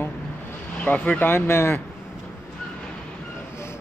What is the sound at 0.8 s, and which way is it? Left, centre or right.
Speech, centre.